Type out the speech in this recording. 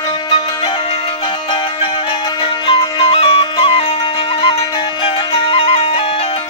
(no speech)